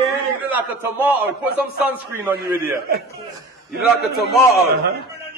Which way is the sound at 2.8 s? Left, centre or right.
Right.